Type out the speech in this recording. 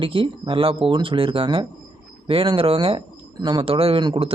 வண்டிக்கு நல்லா போகும்னு சொல்லியிருக்காங்க. வேணுங்கிறவங்க நம்ம தொடர்பு எண் கொடுத்து.